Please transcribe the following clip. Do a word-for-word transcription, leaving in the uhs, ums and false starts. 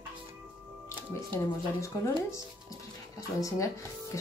¿Veis? Tenemos varios colores. Espera, os voy a enseñar que